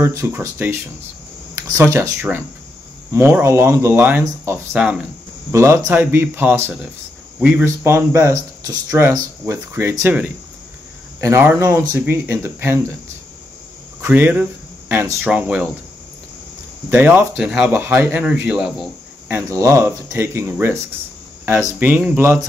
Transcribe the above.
To crustaceans, such as shrimp, more along the lines of salmon. Blood type B positives, we respond best to stress with creativity and are known to be independent, creative, and strong-willed. They often have a high energy level and love taking risks. As being blood